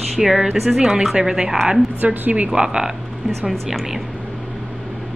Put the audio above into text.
Cheers. This is the only flavor they had. It's their kiwi guava. This one's yummy.